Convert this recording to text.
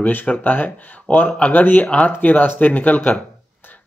प्रवेश करता है और अगर ये आंत के रास्ते निकलकर